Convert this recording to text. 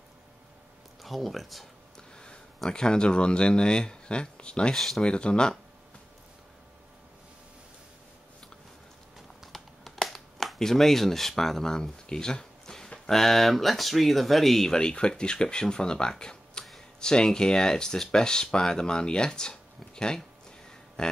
The whole of it. And it kind of runs in there. Yeah, it's nice the way they've done that. He's amazing, this Spider-Man geezer. Let's read a very, very quick description from the back. Saying here, it's this best Spider-Man yet. Okay.